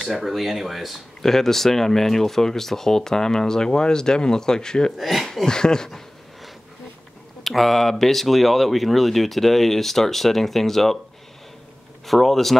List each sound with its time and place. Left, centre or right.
0.1 s speech: centre
1.2 s speech: centre
4.9 s speech: centre
5.5 s speech: centre
7.4 s speech: centre
12.1 s speech: centre